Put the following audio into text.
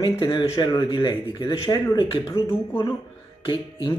Nelle cellule di Leydig, le cellule che producono, che